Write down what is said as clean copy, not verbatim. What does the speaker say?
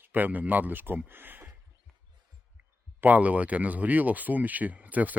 Певним надлишком палива, яке не згоріло, суміші. Це все.